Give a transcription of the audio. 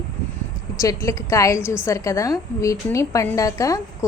చెట్లకి కాయలు చూసారు కదా, వీటిని పండాక.